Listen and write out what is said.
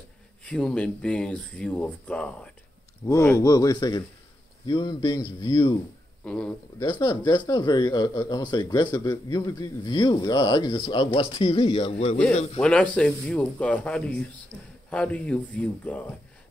Human beings' view of God. Whoa, whoa, wait a second. Human beings' view. Mm-hmm. That's not very, I won't say aggressive, but human view. I watch TV. Yeah. When I say view of God, how do you view God?